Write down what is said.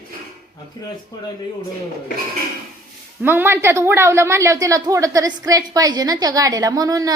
क्रॅच पडायला एवढं. मग म्हणतात उडावलं म्हणल्यावर तिला थोडं तरी स्क्रॅच पाहिजे ना त्या गाडीला, म्हणून.